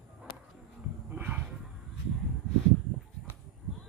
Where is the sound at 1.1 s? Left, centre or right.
Right.